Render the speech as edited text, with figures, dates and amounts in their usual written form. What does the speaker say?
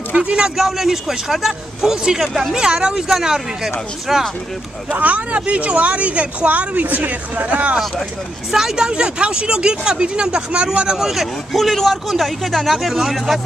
ბიძინას გავლენის ქვეშ ხარ და ფულს იღებ და მე არავისგან არ ვიღებ ფულს რა. არა ბიჭო, არ იღებ, ხო არ ვიცი ეხლა რა. საიდან ვიღებ, თავში რო გირტყა ბიძინამ და ხმა რო არ ამოიღე, ფული რო არ ქონდა იქედან აღებული რა.